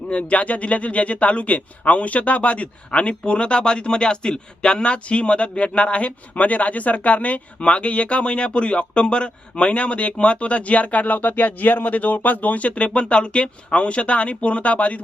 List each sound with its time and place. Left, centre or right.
0.1 s speech: left